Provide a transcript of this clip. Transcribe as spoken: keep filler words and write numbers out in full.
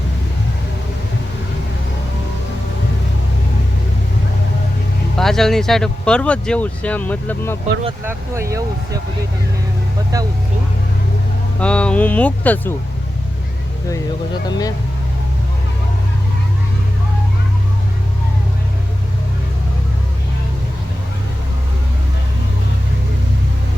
પાછળની સાઈડ પર્વત જેવું જ છે, આમ મતલબમાં પર્વત લાગતું હોય એવું જ છે બધું. તમને હું બતાવું જ છું. હું મુક્ત છું, જોઈ શકો છો તમે.